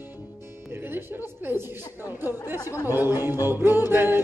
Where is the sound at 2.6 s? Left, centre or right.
Left.